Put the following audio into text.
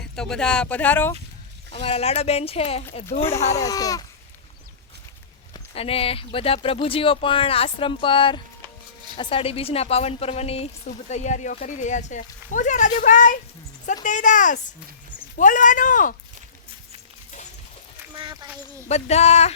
તો બધા પધારો. અમારા લાડોબેન છે એ ધૂળ હારે છે અને બધા પ્રભુજીઓ પણ આશ્રમ પર અષાઢી બીજના પાવન પર્વની શુભ તૈયારીઓ કરી રહ્યા છે. હું છે રાજુભાઈ સત્યદાસ બોલવાનું બધા.